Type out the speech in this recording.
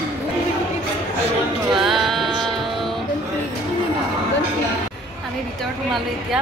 আমি ভিতৰত সোমালো এতিয়া।